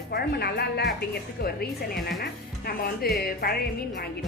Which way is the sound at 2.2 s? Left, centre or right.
Left.